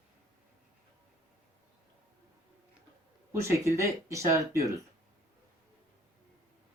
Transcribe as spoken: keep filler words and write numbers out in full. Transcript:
Bu şekilde işaretliyoruz.